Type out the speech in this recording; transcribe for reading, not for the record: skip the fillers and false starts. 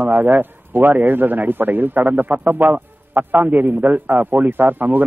புகார் எழுந்ததன் அடிப்படையில் கடந்த 10ஆம் தேதி முதல் போலீசார் சமூக